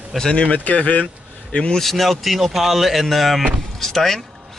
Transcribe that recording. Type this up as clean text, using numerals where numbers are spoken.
We zijn nu met Kevin. Ik moet snel 10 ophalen en Stijn.